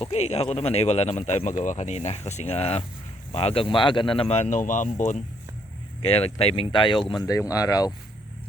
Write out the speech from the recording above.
Okay, ako naman eh, wala naman tayo magawa kanina kasi nga maagang maaga na naman, no, maambon. Kaya nag-timing tayo, gumanda yung araw.